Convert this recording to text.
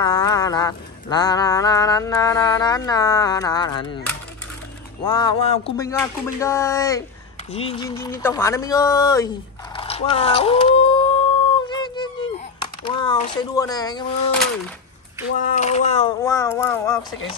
La la la la la la la la la la. Wow wow, cu mình à, cu mình đây. Jin jin jin, tàu hỏa đây mình ơi. Wow, wow, xe đua này anh em ơi. Wow wow wow wow wow, xe cảnh.